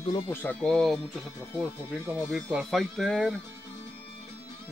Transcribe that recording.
Pues sacó muchos otros juegos, pues bien como Virtua Fighter.